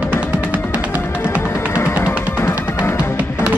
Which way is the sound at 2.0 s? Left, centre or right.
Left.